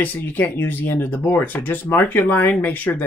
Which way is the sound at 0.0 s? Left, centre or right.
Left.